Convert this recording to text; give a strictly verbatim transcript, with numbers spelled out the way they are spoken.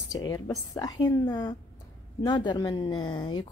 يستعير، بس الحين نادر من.